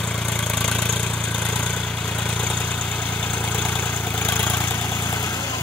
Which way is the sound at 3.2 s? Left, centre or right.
Left.